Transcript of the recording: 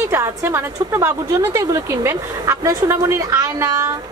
আছে, মানে ছোট্ট বাবুর জন্য তো এগুলো কিনবেন। আপনার সোনামণির আয়না,